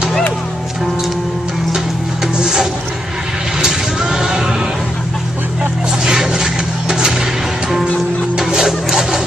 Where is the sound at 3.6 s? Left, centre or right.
Centre.